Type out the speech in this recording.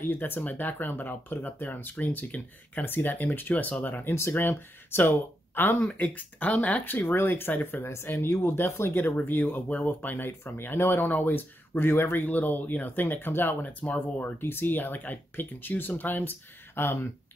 That's in my background, but I'll put it up there on the screen so you can kind of see that image too. I saw that on Instagram. So I'm actually really excited for this, and you will definitely get a review of Werewolf by Night from me. I know I don't always review every little, thing that comes out when it's Marvel or DC. I pick and choose sometimes.